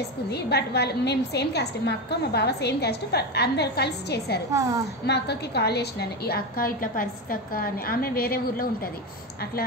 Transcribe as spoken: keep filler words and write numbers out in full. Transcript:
చేసుకుంది. బట్ వాళ్ళు మేము సేమ్ క్యాస్ట్, మా అక్క మా బావ సేమ్ క్యాస్ట్, అందరు కలిసి చేశారు. మా అక్కకి కాల్ చేసినాను, ఈ అక్క ఇట్లా పరిస్థితి అక్క అని. ఆమె వేరే ఊర్లో ఉంటుంది. అట్లా.